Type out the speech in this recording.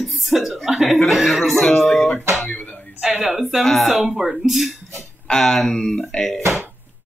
Such a lie. We could have never launched the economy without you. I know, STEM is so important. And.